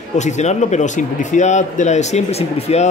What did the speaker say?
Posicionarlo, pero sin publicidad de la de siempre, sin publicidad.